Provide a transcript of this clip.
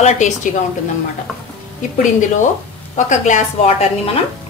టేస్టీగా ఉంటుందన్నమాట. ఇప్పుడు ఇందులో ఒక గ్లాస్ వాటర్ని మనం